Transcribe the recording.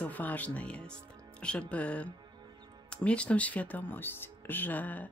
Ważne jest, żeby mieć tą świadomość, że